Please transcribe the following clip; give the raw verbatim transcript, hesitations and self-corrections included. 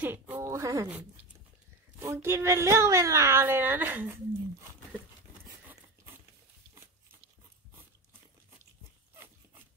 อ้วน โอ้กินเป็นเรื่องเป็นราวเลยนะ